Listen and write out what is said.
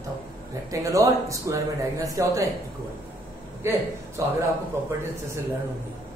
Rectangle और square में diagonals क्या होते हैं? इक्वल। ओके, सो अगर आपको प्रॉपर्टी अच्छे से लर्न होगी।